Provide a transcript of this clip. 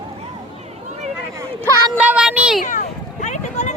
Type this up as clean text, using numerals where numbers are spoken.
ঠান্ডা পানি।